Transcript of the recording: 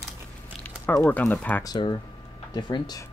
Artwork on the packs are different.